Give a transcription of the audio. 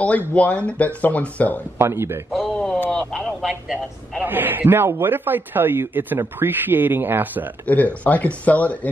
Only one that someone's selling. On eBay. Oh, I don't like this. I don't like it. Now, what if I tell you it's an appreciating asset? It is. I could sell it at